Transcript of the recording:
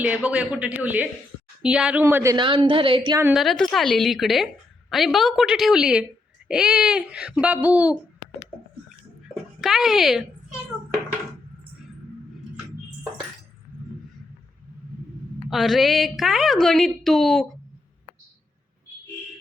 बघूया कुठे ठेवली. या रूम मध्ये ना अंधार आहे, ती अंधारातच आलेली इकडे. आणि बघ कुठे ठेवली. ए बाबू, काय हे? अरे काय गणित तू?